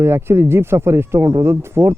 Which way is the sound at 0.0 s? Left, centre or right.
Right.